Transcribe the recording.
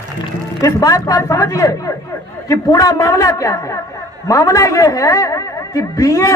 इस बात को आप समझिए कि पूरा मामला क्या है। मामला ये है कि बीए।